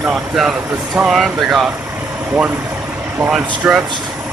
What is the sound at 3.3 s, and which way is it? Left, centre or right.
Speech, centre.